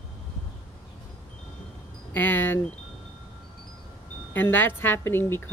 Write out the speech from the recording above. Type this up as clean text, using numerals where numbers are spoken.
And that's happening because